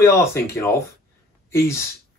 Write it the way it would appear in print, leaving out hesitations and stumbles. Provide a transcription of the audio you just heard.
We are thinking of is